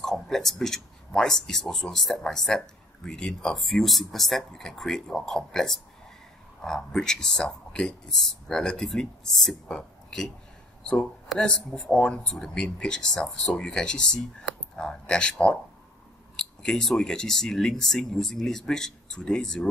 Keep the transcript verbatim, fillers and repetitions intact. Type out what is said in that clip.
Complex bridge wise is also step by step. Within a few simple steps, you can create your complex uh, bridge itself. Okay, it's relatively simple. Okay, so let's move on to the main page itself. So you can actually see uh, dashboard. Okay, so you can actually see link sync using LinkBridge today zero.